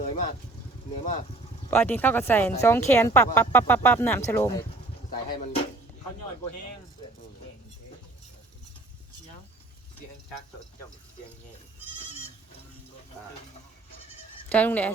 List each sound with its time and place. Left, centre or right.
0.0 s vehicle: centre
1.7 s speech: centre
14.5 s speech: centre